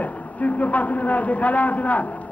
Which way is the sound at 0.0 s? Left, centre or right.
Left.